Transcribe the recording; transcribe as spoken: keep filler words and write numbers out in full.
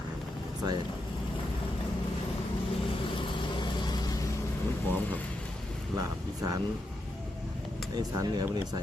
ใส่ มันหอมครับ ลาบอีสาน อีสานเหนือมันนี่ใส่